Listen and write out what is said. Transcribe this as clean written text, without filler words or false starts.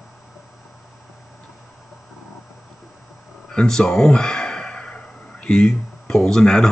And so he pulls an ad.